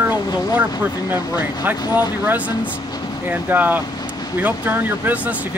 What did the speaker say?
With a waterproofing membrane, high quality resins, and we hope to earn your business. If you